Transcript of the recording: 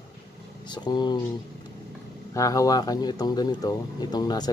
So kung hahawakan nyo itong ganito, itong nasa